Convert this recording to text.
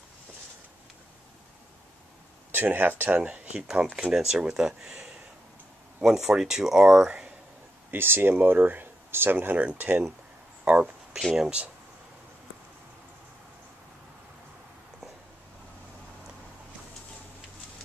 2.5 ton heat pump condenser with a 142R ECM motor, 710 RPMs.